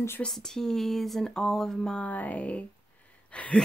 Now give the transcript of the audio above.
Eccentricities and all of my